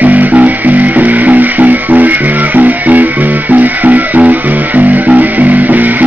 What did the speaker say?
(no speech)